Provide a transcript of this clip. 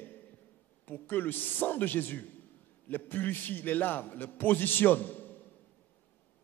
Pour que le sang de Jésus les purifie, les lave, les positionne.